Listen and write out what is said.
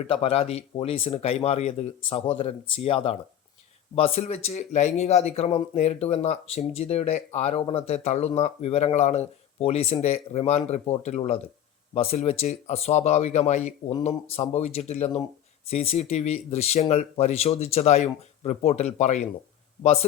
പരാതി പോലീസിന് കൈമാറിയത് സഹോദരൻ സിയാദാണ്. ബസ്സിൽ വെച്ച് ലൈംഗികാതിക്രമം നേരിട്ടുവെന്ന ഷിംജിതയുടെ ആരോപണത്തെ തള്ളുന്ന വിവരങ്ങളാണ് പോലീസിന്റെ റിമാൻഡ് റിപ്പോർട്ടിലുള്ളത്. ബസ്സിൽ വെച്ച് അസ്വാഭാവികമായി ഒന്നും സംഭവിച്ചിട്ടില്ലെന്നും CCTV ദൃശ്യങ്ങൾ പരിശോധിച്ചതായും റിപ്പോർട്ടിൽ പറയുന്നു. ബസ്സിൽ